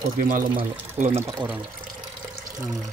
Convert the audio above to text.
Pergi malu-malu kalau nampak orang.